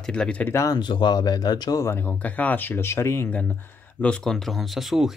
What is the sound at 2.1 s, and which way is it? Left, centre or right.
Speech, left.